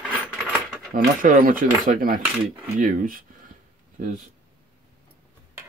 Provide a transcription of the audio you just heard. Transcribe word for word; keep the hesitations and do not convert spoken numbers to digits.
I'm not sure how much of this I can actually use, because